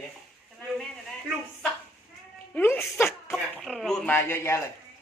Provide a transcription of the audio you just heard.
ลุงศักดิ์ ลุงศักดิ์ครับ รูดมาเยอะแยะเลย